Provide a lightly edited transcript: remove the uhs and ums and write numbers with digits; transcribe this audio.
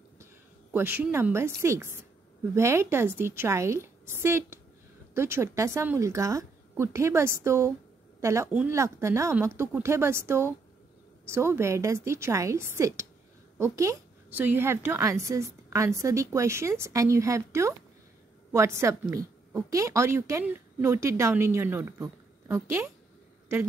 Question number 6. Where does the child sit? तो छोटासा मुलगा कुठे बसतो? त्याला ऊन लागतं ना, मग तो कुठे बसतो? So where does the child sit? Okay, so you have to answer the questions and you have to WhatsApp me, okay, or you can note it down in your notebook, okay. तर.